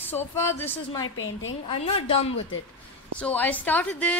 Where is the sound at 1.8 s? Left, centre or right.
Centre.